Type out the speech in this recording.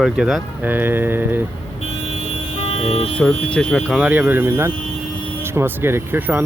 Bölgeden Söğütlüçeşme Kanarya bölümünden çıkması gerekiyor. Şu an.